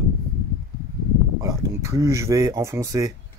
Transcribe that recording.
Voilà, donc plus je vais enfoncer